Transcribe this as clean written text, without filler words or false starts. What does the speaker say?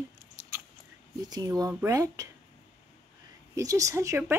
You think you want bread? You just had your bread.